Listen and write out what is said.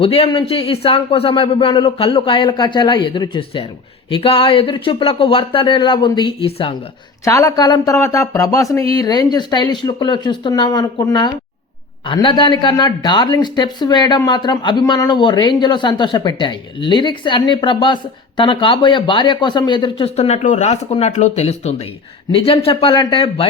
ఉదయం నుంచి ఈ సాంగ్ కోసం అభిమానులు కళ్ళు కాయలు కాచేలా ఎదురు చూశారు. ఇక ఆ ఎదురు చూపులకు వర్తనేలా ఉంది ఈ సాంగ్. చాలా కాలం తర్వాత ప్రభాస్ని ఈ రేంజ్ స్టైలిష్ లుక్లో చూస్తున్నాం అనుకున్నా అన్నదానికన్నా డార్లింగ్ స్టెప్స్ వేయడం మాత్రం అభిమానులను ఓ రేంజ్లో సంతోషపెట్టాయి. లిరిక్స్ అన్ని ప్రభాస్ తన కాబోయే భార్య కోసం ఎదురు చూస్తున్నట్లు రాసుకున్నట్లు తెలుస్తుంది. నిజం చెప్పాలంటే.